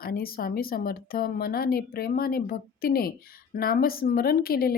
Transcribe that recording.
आणि स्वामी समर्थ मनाने, प्रेमाने, भक्तीने नामस्मरण केलेले.